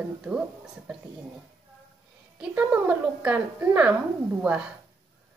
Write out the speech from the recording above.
Bentuk seperti ini. Kita memerlukan 6 buah.